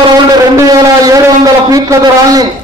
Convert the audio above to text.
Round 2700 ఫీట్ల దూరాన్ని.